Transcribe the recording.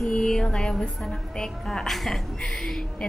Kecil, kayak bus anak TK. Dan